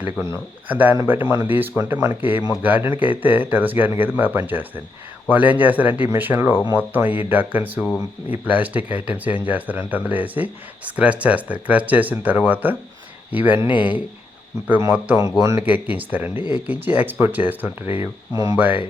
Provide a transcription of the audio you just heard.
దాన్ని బట్టి మనం తీసుకుంటే మనకి గార్డెన్కి అయితే, టెర్రస్ గార్డెన్కి అయితే బాగా పనిచేస్తుంది. వాళ్ళు ఏం చేస్తారంటే ఈ మిషన్లో మొత్తం ఈ డక్కన్స్, ఈ ప్లాస్టిక్ ఐటమ్స్ ఏం చేస్తారంటే అందులో వేసి క్రష్ చేస్తారు. క్రష్ చేసిన తర్వాత ఇవన్నీ మొత్తం గోన్లకి ఎక్కించుతారండి. ఎక్కించి ఎక్స్పోర్ట్ చేస్తుంటారు. ముంబై.